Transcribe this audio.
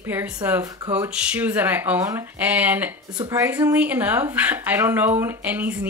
Pairs of Coach shoes that I own, and surprisingly enough, I don't own any sneakers.